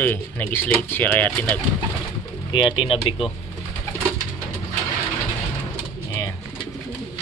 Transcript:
Eh, nag-slate siya kaya tinabi ko. Ayan.